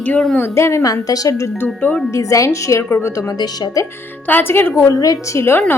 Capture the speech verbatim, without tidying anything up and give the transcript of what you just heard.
ভিডিওর মধ্যে আমি মান্তাসার দুটো ডিজাইন শেয়ার করব তোমাদের সাথে। তো আজকের গোল্ড রেট ছিল।